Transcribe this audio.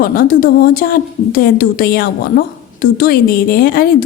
ပေါ့နော်သူသဘောကျတဲ့သူတယောက်ပေါ့နော်သူတွေ့နေတယ်အဲ့ဒီ။